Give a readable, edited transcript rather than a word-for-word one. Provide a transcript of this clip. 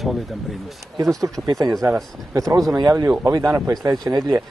Solidan prinos. Jedno stručno pitanje za vas. Meteorolozi najavljuju ovih dana pa i sledeće nedelje.